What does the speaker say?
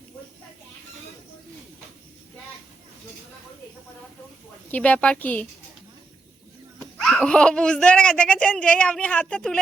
কি ব্যাপার কি? ও বুঝতে পেরে গেছে, দেখেছেন যেই আপনি হাতটা তুলে।